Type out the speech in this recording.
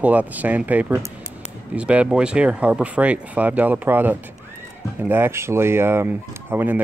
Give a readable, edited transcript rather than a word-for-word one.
Pulled out the sandpaper. These bad boys here, Harbor Freight, $5 product. And actually, I went in there.